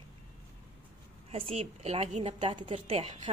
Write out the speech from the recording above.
هسيب العجينة بتاعتي ترتاح.